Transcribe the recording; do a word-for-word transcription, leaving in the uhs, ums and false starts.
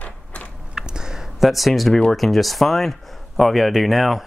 That seems to be working just fine. All I've got to do now